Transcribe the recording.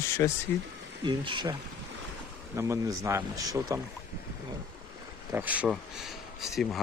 Щось інше. Но ми не знаємо, що там. Ну, так що всім.